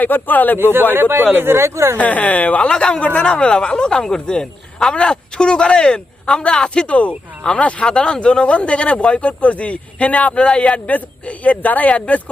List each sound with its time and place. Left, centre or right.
0.0 s speech: left
0.6 s speech: right
2.0 s speech: left
2.6 s a man's voice: left